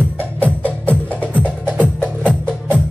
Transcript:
(no speech)